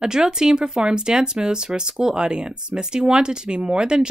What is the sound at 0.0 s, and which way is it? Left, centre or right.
Speech, centre.